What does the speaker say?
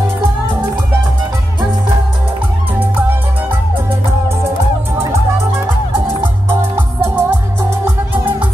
Yo soy de Bilbao, donde no soy muy bonita.